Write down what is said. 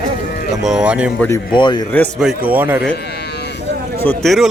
நம்ம Vaniyambadi boy race bike owner. So தெருவில்.